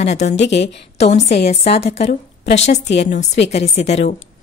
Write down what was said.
ಬಹುಮಾನದೊಂದಿಗೆ ತೋನ್ಸೆಯ ಸಾಧಕರು ಪ್ರಶಸ್ತಿಯನ್ನು ಸ್ವೀಕರಿಸಿದರು.